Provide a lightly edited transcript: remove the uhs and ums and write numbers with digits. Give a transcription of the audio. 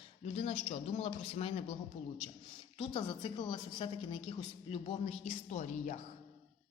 Людина що, думала про сімейне благополуччя. Тут зациклилася все-таки на якихось любовних історіях.